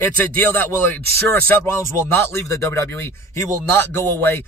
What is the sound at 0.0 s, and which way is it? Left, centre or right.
A man's voice, left.